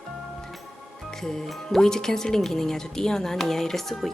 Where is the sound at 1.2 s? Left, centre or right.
Centre.